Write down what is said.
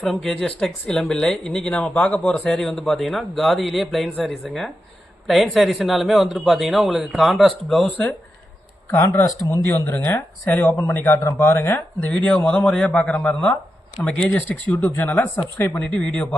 From KGS Tex Ilampillai. இன்றைக்கி நம்ம பார்க்க போகிற சேரீ வந்து பார்த்தீங்கன்னா காதியிலேயே பிளைன் சாரீஸுங்க. பிளைன் சாரீஸ்னாலுமே வந்துட்டு பார்த்தீங்கன்னா உங்களுக்கு contrast blouse, contrast முந்தி வந்துருங்க. சேரீ ஓப்பன் பண்ணி காட்டுறேன் பாருங்கள். இந்த வீடியோ முத முறையாக பார்க்குற மாதிரி இருந்தால் நம்ம கேஜிஎஸ் டெக்ஸ் யூடியூப் சேனலை சப்ஸ்கிரைப் பண்ணிவிட்டு வீடியோ.